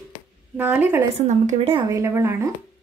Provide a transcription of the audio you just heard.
നാല് കളേഴ്സും നമുക്കിവിടെ അവൈലബിൾ ആണ്.